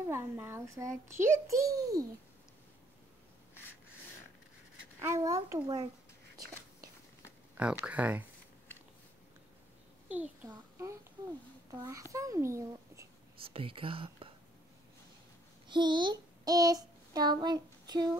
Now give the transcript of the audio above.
A mouse a cutie. I love the word cute. Okay. He's got a glass of milk. Speak up. He is going to.